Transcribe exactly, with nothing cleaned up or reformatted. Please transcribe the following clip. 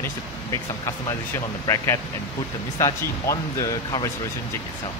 Managed to make some customization on the bracket and put the Mistachie on the car restoration jig itself.